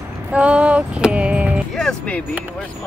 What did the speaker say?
Okay. Yes, baby. Where's my